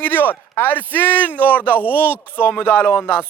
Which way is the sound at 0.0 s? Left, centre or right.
Left.